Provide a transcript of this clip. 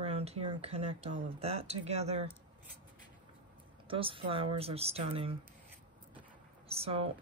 Around here and connect all of that together. Those flowers are stunning. So